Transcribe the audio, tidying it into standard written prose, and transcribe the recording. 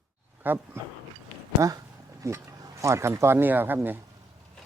ครับ อ่ะอีกฮอดขั้นตอนนี้แล้วครับเนี่ย